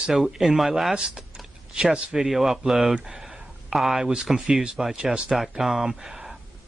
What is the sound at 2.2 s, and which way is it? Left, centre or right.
Speech, centre.